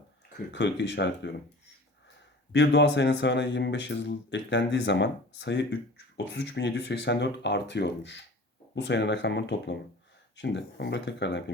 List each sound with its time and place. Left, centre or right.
0.3 s speech: left
2.5 s speech: left